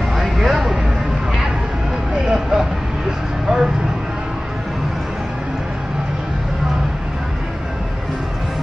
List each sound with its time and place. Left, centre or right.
0.1 s vehicle: centre
2.2 s vehicle: centre
3.4 s a sound: centre